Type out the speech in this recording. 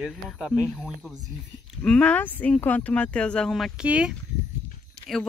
Mesmo, tá bem ruim, inclusive. Mas, enquanto o Matheus arruma aqui, eu vou